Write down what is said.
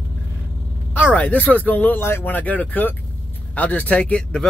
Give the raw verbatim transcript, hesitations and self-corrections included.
All right, this is what it's gonna look like when I go to cook. I'll just take it, develop.